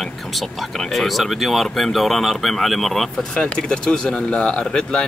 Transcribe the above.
مسطح crank. فيصير بديهم RPM، دوران RPM عالي مرة. فتخيل تقدر توزن ال red line.